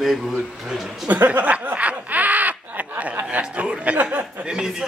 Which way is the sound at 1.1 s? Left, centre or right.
Right.